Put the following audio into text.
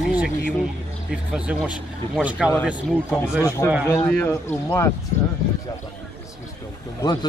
Fiz aqui tive que fazer uma escala desse muro para poder jogar. Ali o mate, hein? Planta.